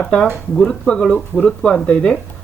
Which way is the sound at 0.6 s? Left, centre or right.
Centre.